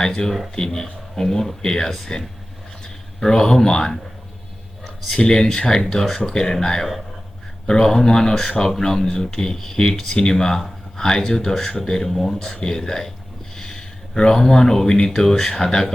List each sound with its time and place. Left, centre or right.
0.0 s speech: centre
3.2 s speech: centre
5.1 s speech: centre
12.6 s speech: centre